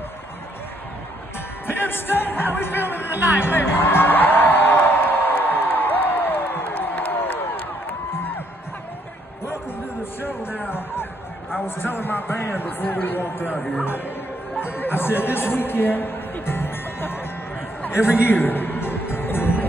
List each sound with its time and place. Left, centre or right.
1.7 s music: left
3.1 s speech: right
3.4 s music: left
11.6 s speech: left
13.6 s speech: centre
14.6 s chatter: left
18.2 s music: left